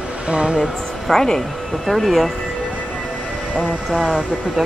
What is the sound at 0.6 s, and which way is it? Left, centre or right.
Speech, centre.